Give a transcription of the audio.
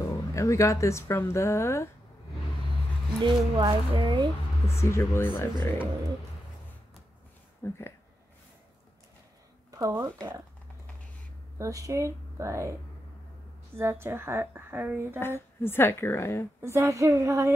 And we got this from the new library. The Sedro-Woolley Library. Okay. Powoka. Illustrated by Zachariah. Zachariah. Zachariah.